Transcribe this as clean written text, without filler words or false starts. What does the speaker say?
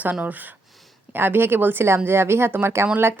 গোছানোর। আবিহাকে বলছিলাম যে আবিহা তোমার কেমন লাগছে?